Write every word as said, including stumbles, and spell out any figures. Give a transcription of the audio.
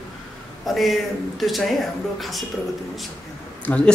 अनि त्यो चाहिँ हाम्रो खासै प्रगति हुन सकेन। हजुर।